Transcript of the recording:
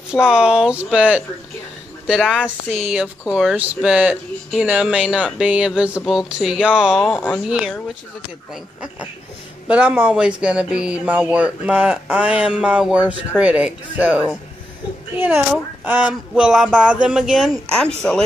Flaws, but that I see, of course, but, you know, may not be visible to y'all on here, which is a good thing. But I'm always going to be I am my worst critic, so, you know, will I buy them again? Absolutely.